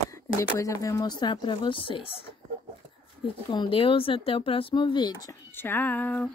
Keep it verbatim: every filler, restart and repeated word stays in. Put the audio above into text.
Depois eu venho mostrar pra vocês. Fique com Deus, até o próximo vídeo. Tchau!